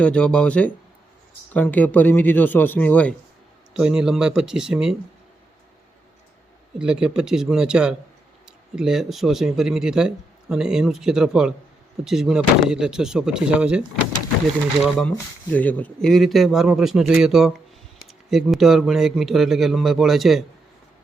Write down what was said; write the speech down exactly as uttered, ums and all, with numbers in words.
જવાબ આવશે, કારણ કે પરિમિતિ જો સો સેમી હોય તો એની લંબાઈ પચીસ સેમી, એટલે કે પચીસ ગુણ્યા ચાર એટલે સો સેમી પરિમિતિ થાય અને એનું જ ક્ષેત્રફળ પચીસ ગુણ્યા પચીસ એટલે છસો પચીસ આવે છે, જે તમે જવાબ આમાં જોઈ શકો છો. એવી રીતે બારમો પ્રશ્ન જોઈએ તો એક મીટર ગુણ્યા એક મીટર એટલે કે લંબાઈ પહોળાઈ છે.